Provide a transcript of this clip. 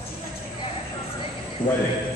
Ready.